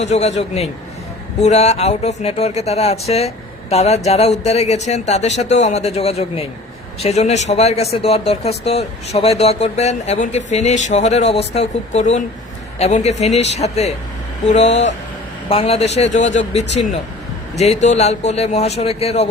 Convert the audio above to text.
যোগাযোগ নেই, পুরা আউট অফ নেটওয়ার্কে তারা আছে। তারা যারা উদ্ধারে গেছেন তাদের সাথেও আমাদের যোগাযোগ নেই। সেজন্য সবার কাছে দোয়ার দরখাস্ত, সবাই দোয়া করবেন। এমনকি ফেনী শহরের অবস্থাও খুব করুণ, এমনকি ফেনীর সাথে পুরো বাংলাদেশে যোগাযোগ বিচ্ছিন্ন, যেহেতু লালপোলে মহাসড়কের।